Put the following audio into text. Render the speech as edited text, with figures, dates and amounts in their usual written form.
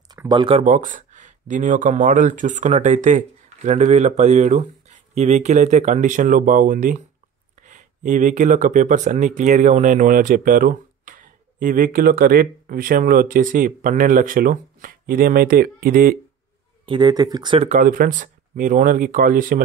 Bulkier box. దీని యొక్క model చూసుకున్నట్టయితే 2017. ఈ వెహికల్ అయితే కండిషన్లో బాగుంది. ఈ వెహికల్ యొక్క పేపర్స్ అన్నీ క్లియర్గా ఉన్నాయని ఓనర్ చెప్పారు. ఈ వెహికల్ యొక్క రేట్ విషయంలో వచ్చేసి 12 లక్షలు. ఇదైతే ఫిక్స్డ్ కాదు ఫ్రెండ్స్, మీరు ఓనర్కి కాల్ చేసి.